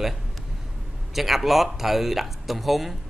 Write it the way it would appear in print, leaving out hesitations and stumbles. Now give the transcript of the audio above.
អញ្ចឹង upload ត្រូវដាក់ទំហំ។